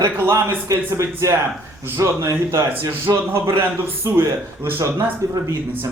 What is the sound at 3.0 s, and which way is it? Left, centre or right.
A man's voice, right.